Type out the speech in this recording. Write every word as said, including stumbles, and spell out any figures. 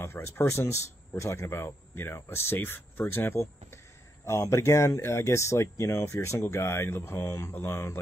Unauthorized persons. We're talking about, you know, a safe, for example. Um, but again, I guess, like, you know, if you're a single guy and you live home alone, like,